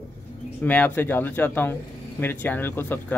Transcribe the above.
मैं आपसे इजाज़त चाहता हूँ। मेरे चैनल को सब्सक्राइब।